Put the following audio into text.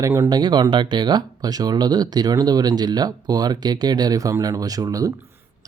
ആരെങ്കിലും ഉണ്ടെങ്കിൽ കോൺടാക്ട് ചെയ്യുക. പശു ഉള്ളത് തിരുവനന്തപുരം ജില്ല പൂവാർ KK diary ഫാമിലാണ് പശു ഉള്ളത്.